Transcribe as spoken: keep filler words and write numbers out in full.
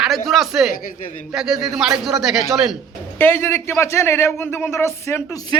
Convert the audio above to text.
আরেক জোড়া আছে, প্যাকেজ দিয়ে দিন। প্যাকেজ দিয়ে দিন, আরেক জোড়া দেখায় চলেন। এই যে দেখতে পাচ্ছেন, এটাও কিন্তু বন্ধুরা same to same.